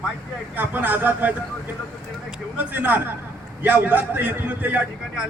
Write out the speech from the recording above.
माहिती आहे की आपण आझाद मैदानावर गेलो तर निर्णय घेऊनच येणार, या उदात्त हेतून ते या ठिकाणी आले.